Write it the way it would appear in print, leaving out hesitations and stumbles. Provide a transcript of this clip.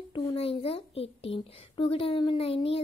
2 9 ज़ा 18, 2 के टेबल में 9 नहीं है।